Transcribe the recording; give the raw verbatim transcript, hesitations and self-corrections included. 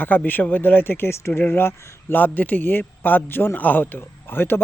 ঢাকা বিশ্ববিদ্যালয় থেকে স্টুডেন্টরা লাফ দিতে গিয়ে পাঁচজন আহত। হয়তো।